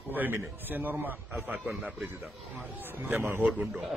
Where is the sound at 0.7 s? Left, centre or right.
Right.